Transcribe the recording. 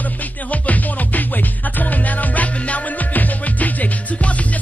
The faith and hope and point on freeway. I told him that I'm rapping now and looking for a DJ. So